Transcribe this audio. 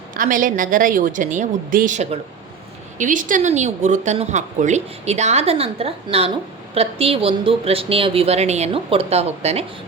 ಆಮೇಲೆ ನಗರ ಯೋಜನೆಯ ಉದ್ದೇಶಗಳು. ಇವಿಷ್ಟನ್ನು ನೀವು ಗುರುತನ್ನು ಹಾಕ್ಕೊಳ್ಳಿ. ಇದಾದ ನಂತರ ನಾನು ಪ್ರತಿ ಒಂದು ಪ್ರಶ್ನೆಯ ವಿವರಣೆಯನ್ನು ಕೊಡ್ತಾ ಹೋಗ್ತೇನೆ.